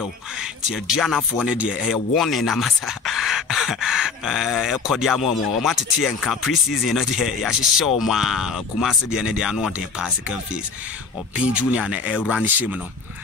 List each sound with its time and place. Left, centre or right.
0.0 s speech: centre